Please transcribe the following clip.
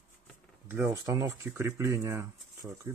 Для установки крепления. Так, и